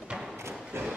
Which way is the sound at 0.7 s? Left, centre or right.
Right.